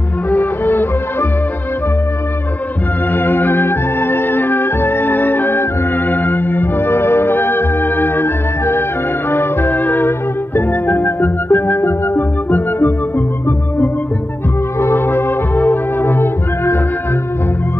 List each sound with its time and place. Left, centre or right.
0.3 s music: left
3.1 s music: left
14.8 s brass instrument: left